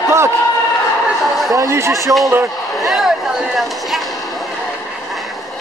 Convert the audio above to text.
Puck. Don't use your shoulder.